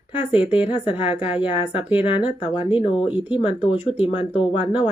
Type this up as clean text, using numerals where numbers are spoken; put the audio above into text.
Dasete dasadhā kāyā sabbe nānattavaṇṇino, iddhimanto jutimanto vaṇṇavanto